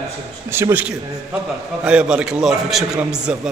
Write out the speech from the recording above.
ماشي مشكل. تفضل تفضل. هيا بارك الله فيك، شكرا بزاف.